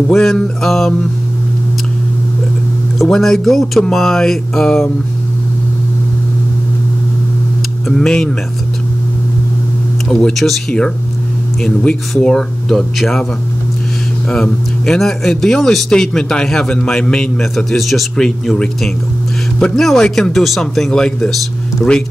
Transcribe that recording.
When I go to my main method, which is here in week4.java, and the only statement I have in my main method is just create new rectangle. But now I can do something like this: